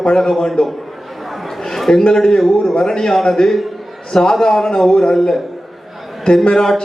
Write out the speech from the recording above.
பழக வேண்டும். எங்களுடைய ஊர் வரணியானது சாதாரண ஊர் அல்ல. தென்மராட்சி.